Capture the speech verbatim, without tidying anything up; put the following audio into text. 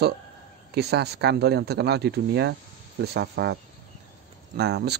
Kisah skandal yang terkenal di dunia filsafat. Nah,